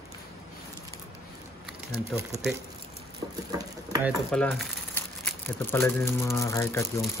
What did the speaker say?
Yan to, puti. Ah, ito pala. Ito pala din mga haircut yung